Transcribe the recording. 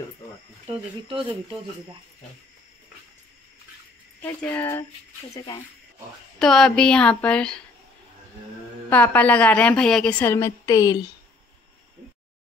टोजो भी टोजो भी टोजो भी। टोजो टोजो कहाँ है? तो अभी यहाँ पर पापा लगा रहे हैं भैया के सर में तेल।